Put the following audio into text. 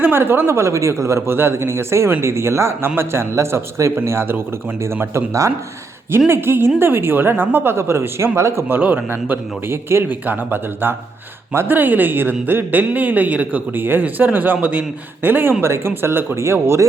இந்த மாதிரி தொடர்ந்து பல வீடியோக்கள் வரப்போகுது. அதுக்கு நீங்கள் செய்ய வேண்டியது எல்லாம் நம்ம சேனலை சப்ஸ்கிரைப் பண்ணி ஆதரவு கொடுக்க வேண்டியது மட்டும்தான். இன்றைக்கி இந்த வீடியோவில் நம்ம பார்க்க போகிற விஷயம் வழக்கம் போல் ஒரு நண்பரினுடைய கேள்விக்கான பதில் தான். மதுரையில் இருந்து டெல்லியில் இருக்கக்கூடிய ஹிசர் நிசாமுதீன் நிலையம் வரைக்கும் செல்லக்கூடிய ஒரே